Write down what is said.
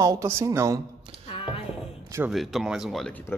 Alto assim, não. Ah, é. Deixa eu ver, tomar mais um gole aqui pra